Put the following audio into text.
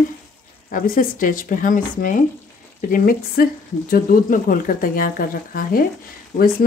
अब इस स्टेज पे हम इसमें प्रीमिक्स जो दूध में घोलकर तैयार कर रखा है वो इसमें।